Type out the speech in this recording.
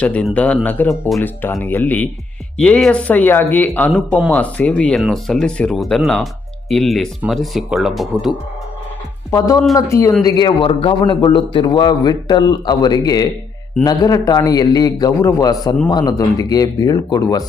ವರ್ಷದಿಂದ ನಗರ ಪೊಲೀಸ್ ಠಾಣೆಯಲ್ಲಿ ಎಎಸ್ಐ ಆಗಿ ಅನುಪಮ ಸೇವೆಯನ್ನು ಸಲ್ಲಿಸಿರುವುದನ್ನು ಇಲ್ಲಿ ಸ್ಮರಿಸಿಕೊಳ್ಳಬಹುದು. ಪದೋನ್ನತಿಯೊಂದಿಗೆ ವರ್ಗಾವಣೆಗೊಳ್ಳುತ್ತಿರುವ ವಿಠಲ್ ಅವರಿಗೆ ನಗರ ಠಾಣೆಯಲ್ಲಿ ಗೌರವ ಸನ್ಮಾನದೊಂದಿಗೆ ಬೀಳ್ಕೊಡುವ.